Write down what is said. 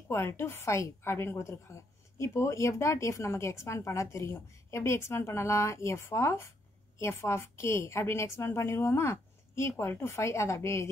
Equal to 5 அப்படின்னு கொடுத்துருக்காங்க. இப்போது F dot F நமக்கு எக்ஸ்பேண்ட் பண்ண தெரியும். எப்படி எக்ஸ்பேண்ட் பண்ணலாம்? F of F of K அப்படின்னு எக்ஸ்பேண்ட் பண்ணிடுவோமா? ஈக்குவல் டு 5, அதை அப்படியே எழுதி.